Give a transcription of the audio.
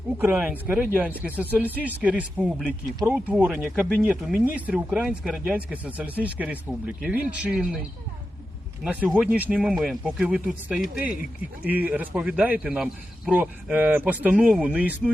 Української Радянської Соціалістичної Республіки про утворення Кабінету міністрів Української Радянської Соціалістичної Республіки. Він чинний на сьогоднішній момент, поки ви тут стоїте і розповідаєте нам про постанову не існує.